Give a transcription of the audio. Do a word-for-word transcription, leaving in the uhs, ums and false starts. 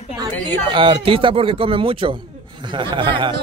Artista. Artista porque come mucho.